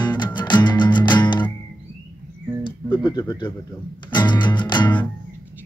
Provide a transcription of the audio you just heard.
Ba-ba-da-ba-da-ba-dum.